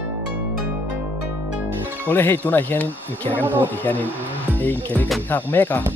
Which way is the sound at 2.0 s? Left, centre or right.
Left.